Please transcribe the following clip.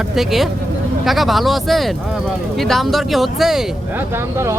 থেকে। কাকা ভালো আছেন? কি দাম দর কি হচ্ছে? হ্যাঁ, দাম দর।